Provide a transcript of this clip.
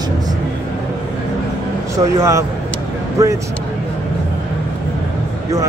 So you have bridge, you have